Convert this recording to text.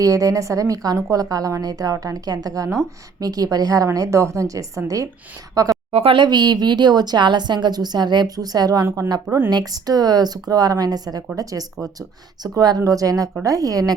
ఏదైనా సరే మీకు అనుకూల కాలం అనేది రావడానికి ఎంతగానో మీకు ఈ పరిహారం అనేది దోహదం చేస్తుంది. ఒకవేళ ఈ వీడియో వచ్చి ఆలస్యంగా చూసారు, రేపు చూశారు అనుకున్నప్పుడు నెక్స్ట్ శుక్రవారం అయినా సరే కూడా చేసుకోవచ్చు. శుక్రవారం రోజైనా కూడా.